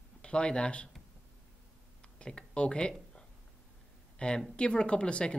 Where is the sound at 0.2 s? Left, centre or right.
Centre.